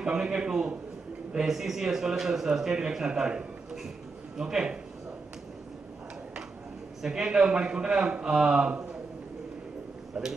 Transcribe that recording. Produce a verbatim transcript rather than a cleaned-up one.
Communicate to the S E C as well as State Election Authority. Okay. Second, మనకి ఉన్న.